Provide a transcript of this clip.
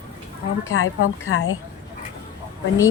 พร้อมขายพร้อมขาย วันนี้